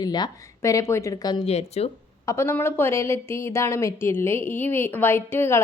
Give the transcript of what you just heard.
ഇല്ല, പെരെ പോയിട്ട് എടുക്കാമെന്ന് വിചാരിച്ചു. അപ്പോൾ നമ്മൾ പുരയിലെത്തി. ഇതാണ് മെറ്റീരിയൽ. ഈ വൈറ്റ് കളർ.